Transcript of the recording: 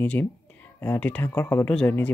তীৰ্থাংকৰ শব্দটো জৈনিজিমৰ।